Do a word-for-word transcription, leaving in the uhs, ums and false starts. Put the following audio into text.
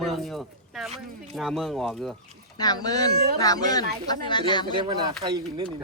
เมืองอยู่ หน้าเมือง หน้าเมืองออกอยู่ หน้ามื่นหน้ามื่น แสดงแสดงว่านาใครขึ้นนี่นี่